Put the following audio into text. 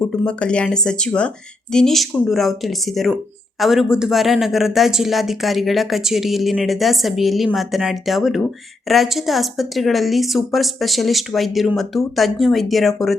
ಕುಟುಂಬ ಕಲ್ಯಾಣ ಸಚಿವ ದಿನೇಶ್ ಗುಂಡೂರಾವ್ ತಿಳಿಸಿದರು. ಅವರು ಬುಧವಾರ ನಗರದ ಜಿಲ್ಲಾಧಿಕಾರಿಗಳ ಕಚೇರಿಯಲ್ಲಿ ನಡೆದ ಸಭೆಯಲ್ಲಿ ಮಾತನಾಡಿದ ಅವರು, ರಾಜ್ಯದ ಆಸ್ಪತ್ರೆಗಳಲ್ಲಿ ಸೂಪರ್ ಸ್ಪೆಷಲಿಸ್ಟ್ ವೈದ್ಯರು ಮತ್ತು ತಜ್ಞ ವೈದ್ಯರ ಕೊರತೆ.